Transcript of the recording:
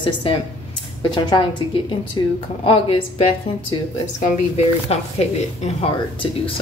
Assistant, which I'm trying to get into come August, back into, but it's gonna be very complicated and hard to do so.